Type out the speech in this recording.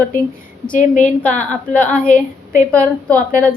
Cutting जे main का आपलं आहे पेपर, तो आपल्याला.